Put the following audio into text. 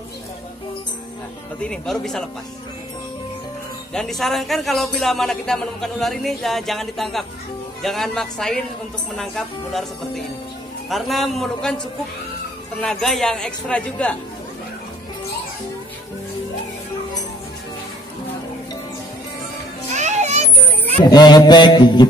Nah, seperti ini baru bisa lepas. Dan disarankan kalau bila mana kita menemukan ular ini, ya jangan ditangkap. Jangan maksain untuk menangkap ular seperti ini. Karena memerlukan cukup tenaga yang ekstra juga. Efek.